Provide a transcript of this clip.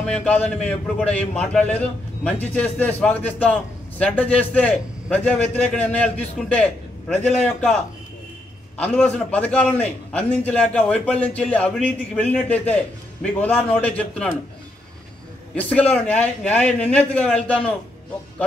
సమయం కాదని మేము ఎప్పుడు కూడా ఏం మాట్లాడలేదు. మంచి చేస్తే స్వాగతిస్తాం, చెడ్డ చేస్తే ప్రజా వ్యతిరేక నిర్ణయాలు తీసుకుంటే ప్రజల యొక్క అందవలసిన పథకాలని అందించలేక వైఫల్యం చెల్లి అవినీతికి వెళ్ళినట్టయితే మీకు ఉదాహరణ ఒకటే చెప్తున్నాను. ఇసుకలో న్యాయ నిర్ణేతగా వెళ్తాను.